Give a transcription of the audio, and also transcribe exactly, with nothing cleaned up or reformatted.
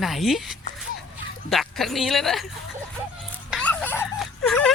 ไหน ดักทางนี้เลยนะ